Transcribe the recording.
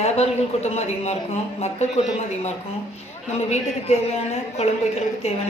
வியாபாரிகள் கூட்டமும் அதிகமாக இருக்கும், மக்கள் கூட்டமும் அதிகமாக இருக்கும். நம்ம வீட்டுக்கு தேவையான குழம்பு வைக்கிறதுக்கு தேவையான.